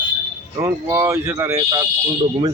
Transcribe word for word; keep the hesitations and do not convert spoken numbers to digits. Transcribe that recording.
তখন কোয়া হয়েছে তারে তার কোনো ডকুমেন্টস।